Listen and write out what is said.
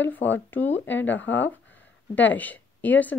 For 2.5 dash years.